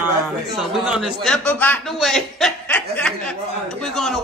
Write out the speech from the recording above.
So we're gonna step up out the way. We're gonna.